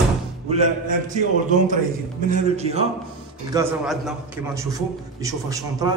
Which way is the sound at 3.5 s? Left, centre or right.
Centre.